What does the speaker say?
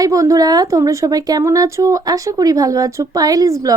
High বন্ধুরা, তোমরা সবাই কেমন আছো? আশা করি ভালো আছো। পায়েলিস ব্লগ।